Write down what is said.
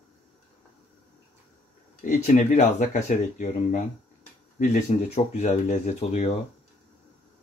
Ve içine biraz da kaşar ekliyorum ben. Birleşince çok güzel bir lezzet oluyor.